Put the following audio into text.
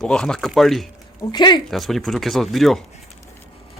너가 하나 까 빨리. 오케이. 내가 손이 부족해서 느려.